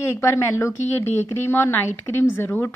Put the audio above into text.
एक बार मेलो की ये डे क्रीम और नाइट क्रीम ज़रूर।